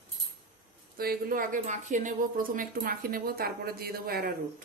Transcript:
তো এগুলো আগে মাখিয়ে নেব, প্রথমে একটু মাখিয়ে নেব, তারপরে দিয়ে দেবো অ্যারারুট।